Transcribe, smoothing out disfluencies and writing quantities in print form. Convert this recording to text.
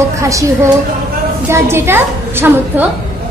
খাসি হোক, যার যেটা সামর্থ্য।